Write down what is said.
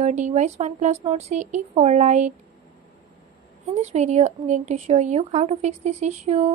Your device OnePlus Nord CE4 Lite. In this video, I'm going to show you how to fix this issue.